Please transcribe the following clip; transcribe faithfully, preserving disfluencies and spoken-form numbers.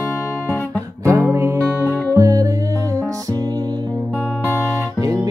Darling, wait and see.